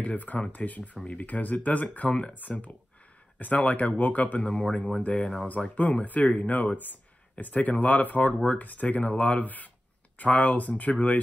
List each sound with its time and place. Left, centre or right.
0.0 s speech: left
2.3 s speech: left